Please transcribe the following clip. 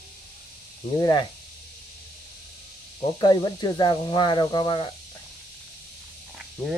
Như này. Có cây vẫn chưa ra hoa đâu các bác ạ. Như